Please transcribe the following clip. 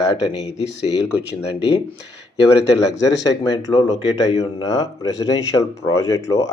Flat అనేది సేల్కి వచ్చిందండి. ఎవరైతే లగ్జరీ సెగ్మెంట్లో లొకేట్ అయ్యి ఉన్న రెసిడెన్షియల్ ప్రాజెక్ట్లో